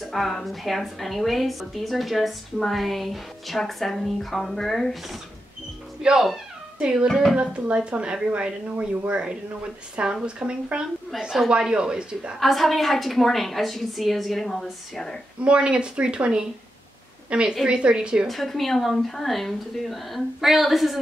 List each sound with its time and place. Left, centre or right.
0.0 s a woman's voice: centre
6.0 s speech: centre
12.4 s a woman's voice: centre
15.4 s a woman's voice: right
18.2 s a woman's voice: centre